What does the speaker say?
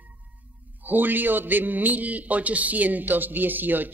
Julio de 1818.